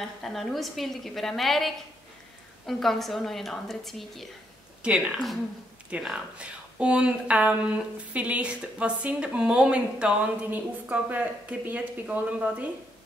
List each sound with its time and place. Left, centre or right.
0.0 s a woman's voice: centre
4.8 s speech: centre